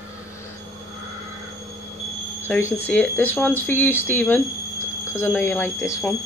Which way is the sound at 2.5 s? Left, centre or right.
Centre.